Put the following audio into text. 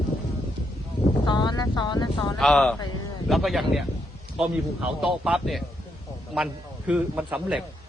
ซ้อนและซ้อนและซ้อนและซ้อนไปเรื่อย แล้วก็อย่างเนี่ย พอมีภูเขาโต๊ะปั๊บเนี่ย มันคือมันสำเร็จ